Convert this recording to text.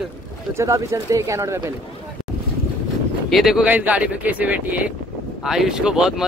तो चलो, अभी चलते हैं कैनोट में पहले। ये देखो गाइस, गाड़ी पे कैसे बैठी है। आयुष को बहुत।